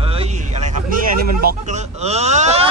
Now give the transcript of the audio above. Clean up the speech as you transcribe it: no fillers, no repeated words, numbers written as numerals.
เฮ้ยอะไรครับเนี่ยนี่มันบล็อกเกอร์เออ